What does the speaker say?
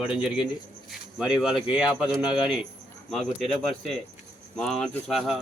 ఇవ్వడం జరిగింది. మరి వాళ్ళకి ఏ ఆపద ఉన్నా కానీ మాకు తెలియపరిస్తే మా వంతు.